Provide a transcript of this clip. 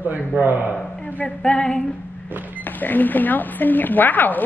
Everything, bruh. Everything. Is there anything else in here? Wow.